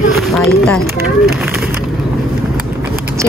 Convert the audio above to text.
买一袋。